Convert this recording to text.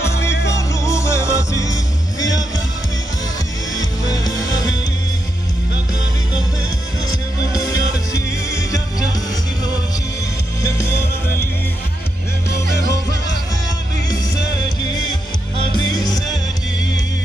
Μπορούμε μαζί, η αγάπη με ένα φιλί να κάνει το τέλος και μου μια αρχή για μια συνοχή και τώρα τρελή. Εγώ δεν φοβάμαι αν είσαι εκεί, αν είσαι εκεί.